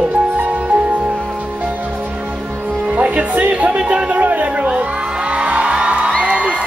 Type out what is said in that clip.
I can see you coming down the road, everyone. Any